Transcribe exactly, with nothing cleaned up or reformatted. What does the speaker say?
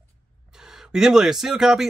We then play a single copy.